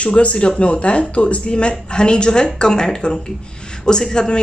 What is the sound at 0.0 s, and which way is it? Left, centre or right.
Speech, left.